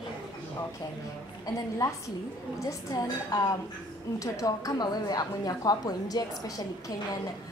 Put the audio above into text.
Okay. And then lastly, just tell mtoto kama wewe mwenye ako hapo nje, especially Kenyan.